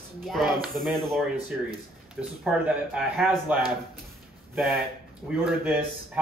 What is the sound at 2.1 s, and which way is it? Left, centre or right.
Speech, centre.